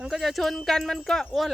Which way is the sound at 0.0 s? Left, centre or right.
Centre.